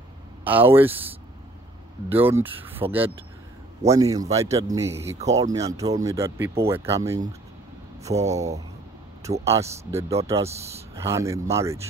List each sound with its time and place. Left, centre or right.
0.4 s speech: centre
8.1 s speech: right
9.5 s speech: centre